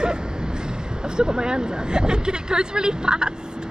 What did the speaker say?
I've still got my hands up. It goes really fast.